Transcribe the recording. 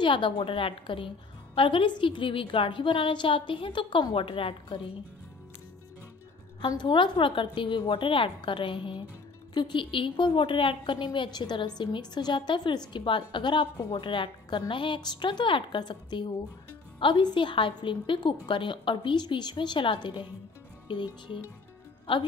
ज़्यादा water add करें और अगर इसकी ग्रेवी गाढ़ी बनाना चाहते हैं तो कम वाटर ऐड करें। हम थोड़ा थोड़ा करते हुए वाटर ऐड कर रहे हैं क्योंकि एक बार वाटर ऐड करने में अच्छी तरह से मिक्स हो जाता है। फिर उसके बाद अगर आपको वाटर ऐड करना है एक्स्ट्रा तो ऐड कर सकते हो। अब इसे हाई फ्लेम पे कुक करें और बीच बीच में चलाते रहें। ये देखिए, अब।